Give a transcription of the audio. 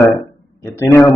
எத்தனையோ.